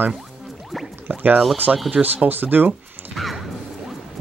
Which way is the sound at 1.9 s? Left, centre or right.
Right.